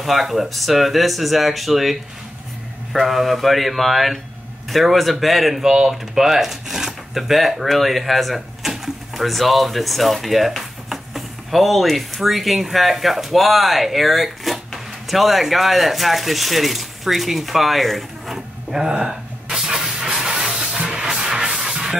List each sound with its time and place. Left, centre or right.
0.0 s speech: centre
20.2 s steam: centre
20.8 s music: centre
21.1 s a sound: centre